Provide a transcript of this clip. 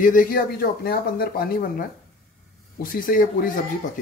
ये देखिए अभी जो अपने आप अंदर पानी बन रहा है उसी से ये पूरी सब्जी पकेगी।